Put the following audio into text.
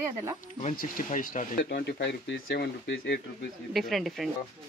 ಅದೆಲ್ಲ? 165 starting, ₹25, ₹7, ₹8. Different different.